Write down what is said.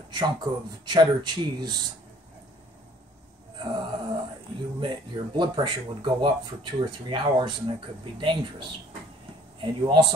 Chunk of cheddar cheese, your blood pressure would go up for 2 or 3 hours, and it could be dangerous. And you also